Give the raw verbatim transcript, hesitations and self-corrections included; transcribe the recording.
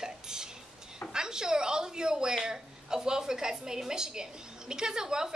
Cuts. I'm sure all of you are aware of welfare cuts made in Michigan. Because of welfare